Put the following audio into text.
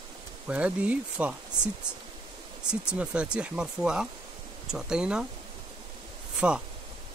وهذه فا، ست مفاتيح مرفوعة تعطينا فا.